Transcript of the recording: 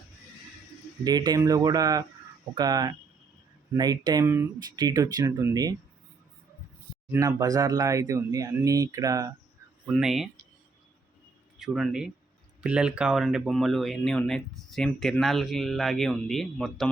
Day time లో కూడా ఒక night time street వచ్చినట్టుంది. చిన్న బజార్ లా అయితే ఉంది. అన్ని ఇక్కడ ఉన్నాయి చూడండి. పిల్లలకి కావాలంటే బొమ్మలు అన్ని ఉన్నాయి. సేమ్ తిరునాళ్ళ లాగే ఉంది మొత్తం.